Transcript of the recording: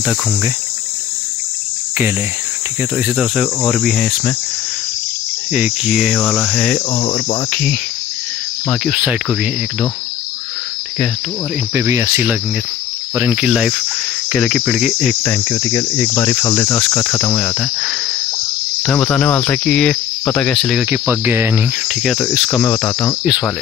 तक होंगे केले, ठीक है। तो इसी तरह से और भी हैं इसमें, एक ये वाला है और बाकी उस साइड को भी है एक दो, ठीक है। तो और इन पे भी ऐसे ही लगेंगे। और इनकी लाइफ केले की पेड़ की एक टाइम की होती है, एक बार ही फल देता है उसके बाद ख़त्म हो जाता है। तो मैं बताने वाला था कि ये पता कैसे चलेगा कि पक गया है नहीं, ठीक है। तो इसका मैं बताता हूँ इस वाले।